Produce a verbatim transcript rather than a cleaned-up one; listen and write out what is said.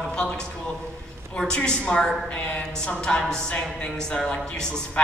To public school, or too smart and sometimes saying things that are like useless facts.